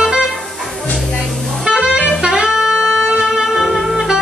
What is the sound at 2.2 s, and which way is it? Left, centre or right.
Music, right.